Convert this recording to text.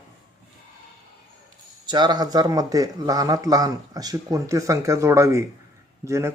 4000मध्ये लहानात लहान अशी कोणती संख्या जोडावी जेणे.